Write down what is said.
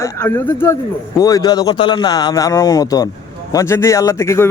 আমি তো দোয়া দিব। কই দোয়া তো করতে না আমি আনোয়ার মতন। কনছেন দি আল্লাহ কি কইবেন?